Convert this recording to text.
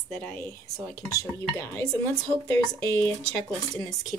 So I can show you guys. And let's hope there's a checklist in this kitty.